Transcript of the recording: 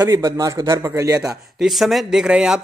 सभी बदमाश को धर पकड़ लिया था। तो इस समय देख रहे हैं आप।